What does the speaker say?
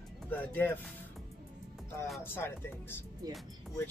The deaf side of things. Yeah.